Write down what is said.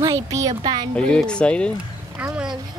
Might be a bamboo. Are you excited? I want.